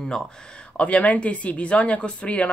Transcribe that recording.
No. Ovviamente sì, bisogna costruire una